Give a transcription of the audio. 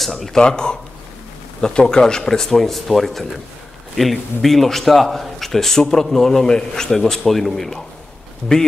Jel tako? Da to kažeš pred svojim stvoriteljem. Ili bilo šta što je suprotno onome što je Gospodinu milo.